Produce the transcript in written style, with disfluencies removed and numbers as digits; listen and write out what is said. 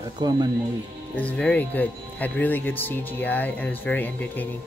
Aquaman movie? It was very good, had really good CGI, and it was very entertaining.